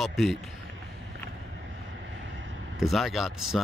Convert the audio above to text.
Beat. Because I got the sun.